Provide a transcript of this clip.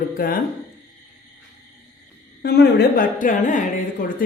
കൊടുക്കാം. നമ്മളിവിടെ ബട്ടറാണ് ആഡ് ചെയ്ത്.